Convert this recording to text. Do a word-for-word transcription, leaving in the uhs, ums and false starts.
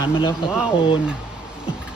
ารมาแล้วค่ะทุกคน